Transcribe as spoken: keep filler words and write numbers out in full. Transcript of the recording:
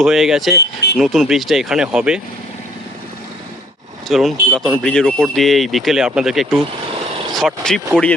হয়ে গেছে, নতুন ব্রিজটা এখানে হবে। চলুন, পুরাতন ব্রিজের ওপর দিয়ে এই বিকেলে আপনাদেরকে একটু শর্ট ট্রিপ করিয়ে।